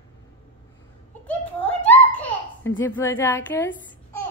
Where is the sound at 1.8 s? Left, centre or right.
Centre.